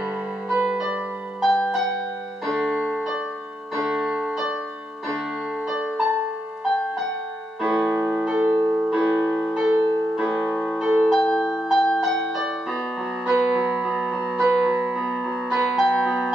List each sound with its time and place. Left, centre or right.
0.5 s music: centre
1.4 s music: centre
5.7 s music: centre
7.6 s music: centre
8.5 s piano: right
8.8 s music: right
9.3 s music: centre
11.1 s music: centre